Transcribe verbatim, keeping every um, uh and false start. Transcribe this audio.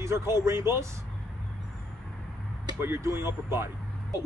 These are called rainbows, but you're doing upper body.